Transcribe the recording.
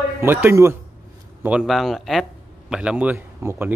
Mới tinh luôn. Một con vang S750, một con.